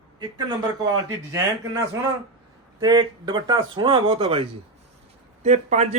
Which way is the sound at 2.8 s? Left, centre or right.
Centre.